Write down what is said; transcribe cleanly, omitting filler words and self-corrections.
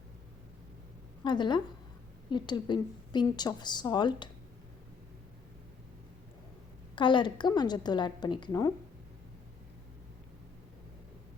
அதில் little pinch of salt, கலருக்கு மஞ்சத்தூள் ஆட் பண்ணிக்கணும்.